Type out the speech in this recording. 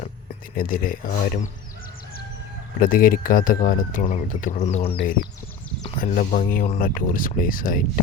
ഇതിനെതിരെ ആരും പ്രതികരിക്കാത്ത കാലത്തോളം ഇത് തുടർന്നു കൊണ്ടേയിരിക്കും. നല്ല ഭംഗിയുള്ള ടൂറിസ്റ്റ് പ്ലേസായിട്ട്.